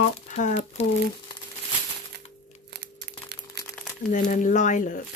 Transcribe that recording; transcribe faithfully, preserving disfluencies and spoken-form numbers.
Purple, and then a lilac.